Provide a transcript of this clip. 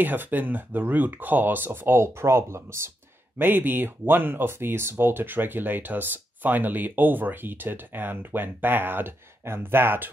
Have been the root cause of all problems. Maybe one of these voltage regulators finally overheated and went bad, and that